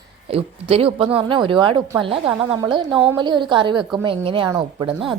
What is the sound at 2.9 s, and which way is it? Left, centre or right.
Speech, centre.